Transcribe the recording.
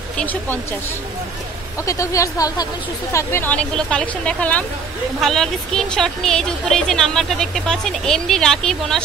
350। ওকে, তো ভিউয়ার্স ভালো থাকবেন, সুস্থ থাকবেন। অনেকগুলো কালেকশন দেখালাম, ভালো লাগে স্ক্রিনশট নিয়ে এই যে উপরে এই যে নাম্বারটা দেখতে পাচ্ছেন, এমডি রাকিব, ওনার।